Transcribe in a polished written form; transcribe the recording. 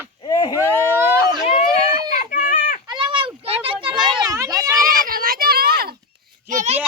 એ હે. અલા, ઉદ્ઘાટન કરવા. રવા દો. શેઠિયા.